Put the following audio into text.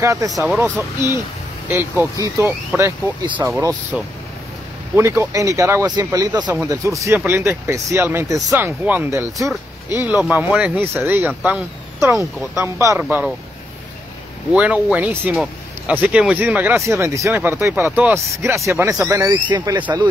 Sabroso y el coquito fresco y sabroso. Único en Nicaragua, siempre lindo, San Juan del Sur, siempre lindo, especialmente San Juan del Sur. Y los mamones ni se digan, tan tronco, tan bárbaro. Bueno, buenísimo. Así que muchísimas gracias, bendiciones para todos y para todas. Gracias, Vanessa Benedict, siempre les saludo.